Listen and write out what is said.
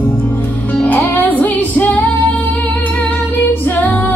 As we shared each